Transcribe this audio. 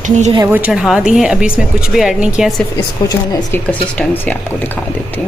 चटनी जो है वो चढ़ा दी है, अभी इसमें कुछ भी ऐड नहीं किया, सिर्फ इसको जो है ना इसकी कंसिस्टेंसी आपको दिखा देती हूँ।